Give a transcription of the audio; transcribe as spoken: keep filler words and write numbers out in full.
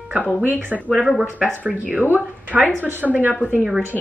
couple weeks, like whatever works best for you. Try and switch something up within your routine.